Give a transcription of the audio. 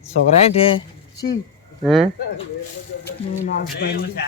షుగరా ఏంటి? నువ్వు నాకు.